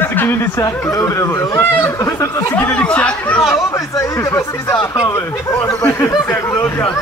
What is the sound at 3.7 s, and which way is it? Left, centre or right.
Speech, left.